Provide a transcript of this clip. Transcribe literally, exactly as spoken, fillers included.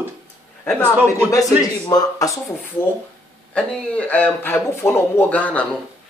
Ɛna mede message ma asɔfofoɔ ɛne ɛɛ mpaebɔfoɔ na ɔmo wɔ Ghana no.